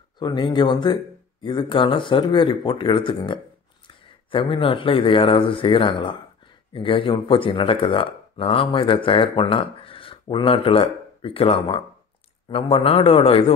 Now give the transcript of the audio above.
So நீங்கள் வந்து இதுக்கான சர்வே ரிப்போர்ட் எடுத்துக்கோங்க. தமிழ்நாட்டில் இதை யாராவது செய்கிறாங்களா, எங்கேயாச்சும் உற்பத்தி நடக்குதா, நாம் இதை தயார் பண்ணால் உள்நாட்டில் விற்கலாமா, நம்ம நாடோட இது.